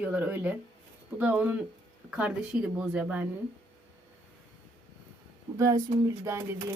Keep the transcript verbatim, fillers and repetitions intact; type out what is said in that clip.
Diyorlar öyle. Bu da onun kardeşiydi Boz Yabani'nin. Bu da Sümbül'den dediğim.